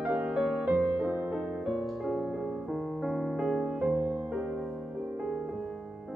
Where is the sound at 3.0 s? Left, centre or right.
Centre.